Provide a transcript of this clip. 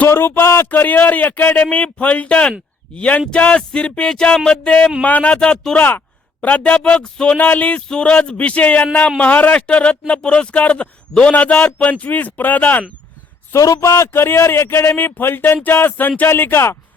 स्वरूपा career academy Phaltan यांच्या शिरपेच्या मध्ये मानाचा तुरा. प्राध्यापक सोनाली सूरज भिशे यांना महाराष्ट्र रत्न पुरस्कार 2025 प्रदान. स्वरूपा करिअर अकॅडमी फलटणच्या संचालिका.